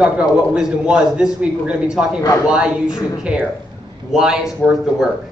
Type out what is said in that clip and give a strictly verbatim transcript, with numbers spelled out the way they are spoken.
Talked about what wisdom was. This week we're gonna be talking about why you should care, why it's worth the work.